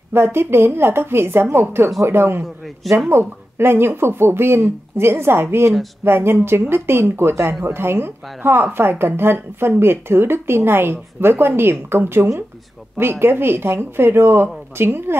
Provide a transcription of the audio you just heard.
Và tiếp đến là các vị giám mục thượng hội đồng. Giám mục là những phục vụ viên, diễn giải viên và nhân chứng đức tin của toàn hội thánh. Họ phải cẩn thận phân biệt thứ đức tin này với quan điểm công chúng. Vị kế vị Thánh Phêrô chính là